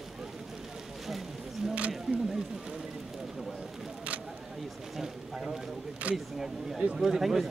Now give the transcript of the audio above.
Please.